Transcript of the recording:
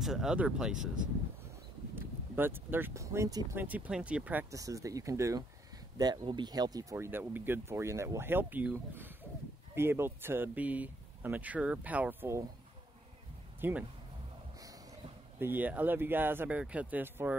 To other places. But there's plenty, plenty, plenty of practices that you can do that will be healthy for you, that will be good for you, and that will help you be able to be a mature, powerful human. But yeah, I love you guys. I better cut this before